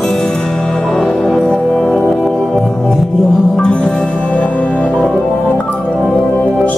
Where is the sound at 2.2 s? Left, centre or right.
Centre.